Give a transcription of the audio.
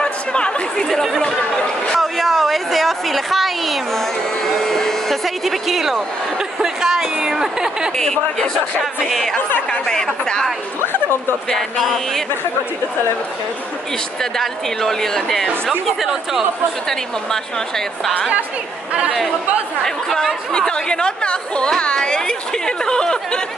יואו יואו, איזה יופי, לחיים! תעשה איתי בכאילו. לחיים! יש עכשיו הפסקה באמצע, ואני השתדלתי לא להירדם, לא כי זה לא טוב, פשוט אני ממש ממש עייפה. הן כבר מתארגנות מאחוריי, כאילו.